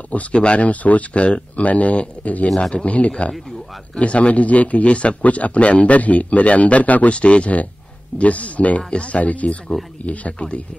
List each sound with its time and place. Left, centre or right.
0.3 s a man's voice: left
2.4 s speech: centre
2.7 s a man's voice: left